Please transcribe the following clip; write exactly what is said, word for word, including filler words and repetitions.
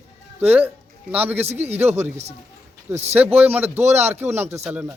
তো এ নামে গেছে কি, ইরেও হরে গেছে কি। তো সে বই মানে দৌড়ে আর কেউ নামতে চাইলে না।